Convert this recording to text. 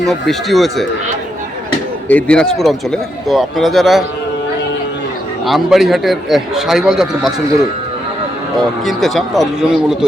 বৃষ্টি হয়েছে এই দিনাজপুর অঞ্চলে। তো আপনারা যারা আমবাড়িহাটের শাহিওয়াল জাতের বাছুর গরু কিনতে চান তাদের জন্য মূলত।